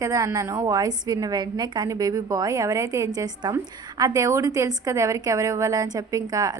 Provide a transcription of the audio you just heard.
కదా అన్నాను వాయిస్ విన్న వెంటనే. కానీ బేబీ బాయ్. ఎవరైతే ఏం చేస్తాం, ఆ దేవుడికి తెలుసు కదా ఎవరికి ఎవరు ఇవ్వాలని చెప్పి ఇంకా.